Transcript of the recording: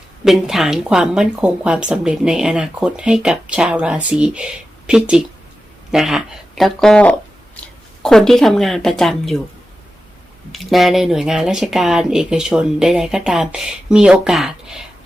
เป็นฐานความมั่นคงความสำเร็จในอนาคตให้กับชาวราศีพิจิก นะคะ แล้วก็ คนที่ทำงานประจำอยู่ นะในหน่วยงานราชการเอกชนใดๆก็ตามมีโอกาส